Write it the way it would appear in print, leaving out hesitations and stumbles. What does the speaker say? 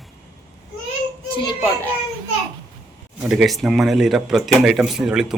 Chilli powder. ನೋಡಿ guys, ನಮ್ಮ ಮನೇಲಿ ಇರೋ ಪ್ರತಿಯೊಂದು ಐಟಮ್ಸ್ನ ಇದರೊಳಗೆ.